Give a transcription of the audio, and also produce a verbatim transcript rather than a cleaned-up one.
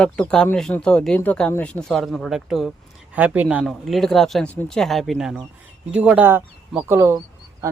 Product కాంబినేషన్తో దీంతో combinations వాడుతున్న product happy nano, lead crop science నుంచి హ్యాపీ నానో. ఇది కూడా మొక్కలు.